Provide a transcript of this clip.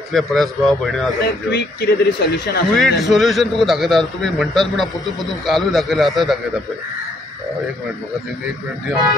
इतले प्रेस भाव भयणी आसा. क्वीक कितें तरी solution. Quick solution तुका दाखयता. तुमी म्हणटात म्हण परतून परतून कालूय दाखयलें, आतांय दाखयता पळय. एक मिनट, म्हाका एक मिनट दी.